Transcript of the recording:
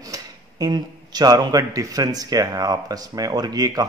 इन चारों का डिफरेंस क्या है आपस में और ये कहाँ।